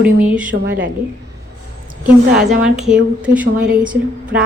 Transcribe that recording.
20 minute সময় লাগে, কিন্তু আজ আমার খেয়ে উঠতে সময় লেগেছিল প্রায়।